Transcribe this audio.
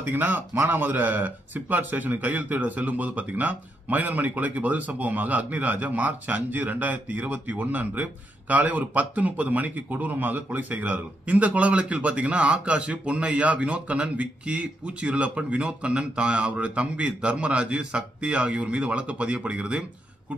பாத்தீங்கன்னா மானாமதுரை சிப்காட் ஸ்டேஷனுக்கு கையெழுத்திட செல்லும் போது பாத்தீங்கன்னா மைனர் மணி கொலைக்கு பதில் சம்பவமாக அக்னிராஜா மார்ச் 5, 2021 அன்று காலை ஒரு 10:30 மணிக்கு கொடூரமாக கொலை செய்கிறார்கள். இந்த கொலை வழக்கில் பாத்தீங்கன்னா ஆகாஷ், பொன்னையா, வினோத் கண்ணன், விக்கி, பூச்சி இருளப்பன், வினோத் கண்ணன், அவருடைய தம்பி தர்மராஜ், சக்தி ஆகியோர் மீது வழக்கு பதியப்படுகிறது.